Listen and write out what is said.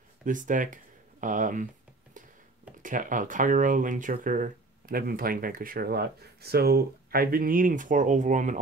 This deck, Kagero, Link Joker, and I've been playing Vanquisher a lot. So I've been needing 4 Overwhelm and